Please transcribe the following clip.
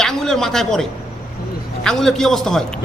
আঙুলের মাথায় পড়ে, আঙুলের কি অবস্থা হয়?